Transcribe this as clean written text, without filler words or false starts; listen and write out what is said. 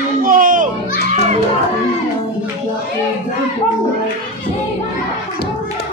Oh!